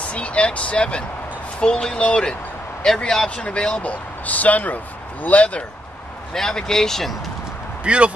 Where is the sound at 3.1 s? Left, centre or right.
Centre.